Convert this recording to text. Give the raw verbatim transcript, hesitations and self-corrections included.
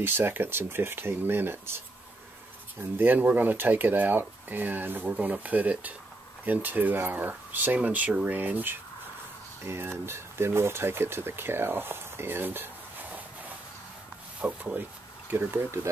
Seconds and fifteen minutes. And then we're gonna take it out and we're gonna put it into our semen syringe, and then we'll take it to the cow and hopefully get her bred today.